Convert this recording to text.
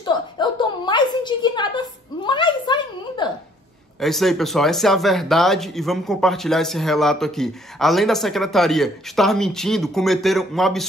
Eu tô mais indignada, mais ainda. É isso aí, pessoal. Essa é a verdade e vamos compartilhar esse relato aqui. Além da secretaria estar mentindo, cometeram um absurdo.